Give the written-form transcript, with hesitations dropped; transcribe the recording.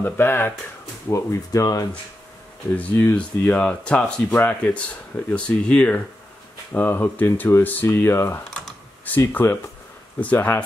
On the back, what we've done is use the Topsy brackets that you'll see here, hooked into a C-clip. It's a half